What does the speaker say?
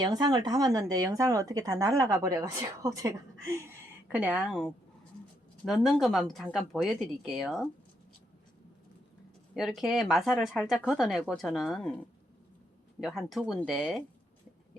영상을 담았는데 영상을 어떻게 다 날라가 버려 가지고 제가 그냥 넣는 것만 잠깐 보여드릴게요. 이렇게 마사를 살짝 걷어내고 저는 한 두 군데.